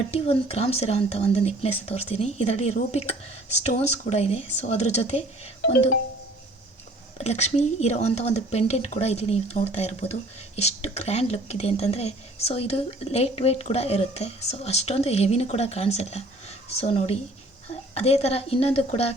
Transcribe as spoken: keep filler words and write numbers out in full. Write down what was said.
Thirty one grams ಇರೋವಂಥ ಒಂದು necklace ತೋರಿಸ್ತೀನಿ. ಇದರಲ್ಲಿ ರೂಬಿಕ್ ಸ್ಟೋನ್ಸ್ ಕೂಡ ಇದೆ. ಸೊ ಅದ್ರ ಜೊತೆ ಒಂದು ಲಕ್ಷ್ಮಿ ಇರೋವಂಥ ಒಂದು ಪೆಂಡೆಂಟ್ ಕೂಡ ಇಲ್ಲಿ ನೀವು ನೋಡ್ತಾ ಇರ್ಬೋದು. ಎಷ್ಟು ಗ್ರ್ಯಾಂಡ್ ಲುಕ್ ಇದೆ ಅಂತಂದರೆ, ಸೊ ಇದು ಲೈಟ್ ವೇಟ್ ಕೂಡ ಇರುತ್ತೆ. ಸೊ ಅಷ್ಟೊಂದು ಹೆವಿನೂ ಕೂಡ ಕಾಣಿಸಲ್ಲ. ಸೊ ನೋಡಿ, ಅದೇ ಥರ ಇನ್ನೊಂದು ಕೂಡ.